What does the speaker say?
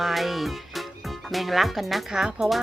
แมงลักกันนะคะ เพราะว่า